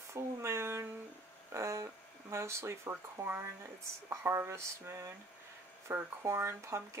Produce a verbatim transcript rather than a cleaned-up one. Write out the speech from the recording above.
Full moon, uh, mostly for corn. It's harvest moon for corn, pumpkin.